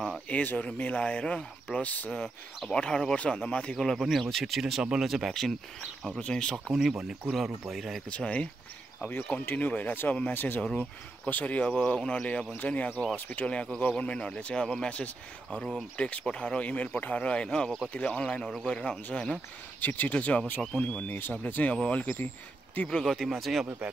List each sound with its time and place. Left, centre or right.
0.3 s speech: left
2.1 s speech: centre
3.8 s speech: centre
6.0 s speech: centre
6.5 s speech: centre
8.1 s speech: left
9.0 s speech: left
18.2 s speech: centre
19.8 s speech: left
22.8 s speech: centre